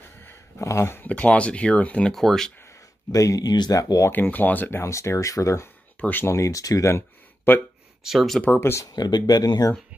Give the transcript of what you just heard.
The closet here, and of course, they use that walk-in closet downstairs for their personal needs too then. But serves the purpose. Got a big bed in here.